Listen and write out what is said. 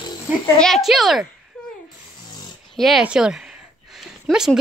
Yeah, kill her. Yeah, kill her. You make some good.